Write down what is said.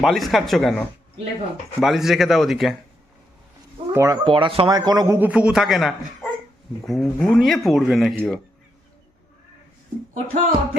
বালিশ খাচ্ছ কেন? লেখো। বালিশ রেখে দাও ওদিকে। পড়ার সময় কোনো গুগু ফুগু থাকে না। গুগু নিয়ে পড়বে নাকি ও? ওঠো ওঠো।